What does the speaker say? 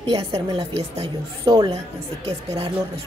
Y hacerme la fiesta yo sola. Así que esperar los resultados.